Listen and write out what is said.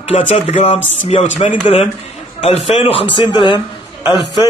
3 غرام 680 درهم، 2050 درهم، 2000.